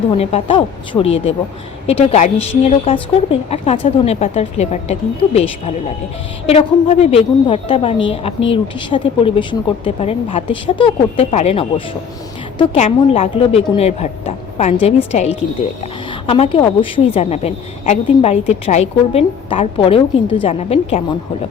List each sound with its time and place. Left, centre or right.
0.2 s a woman's voice: left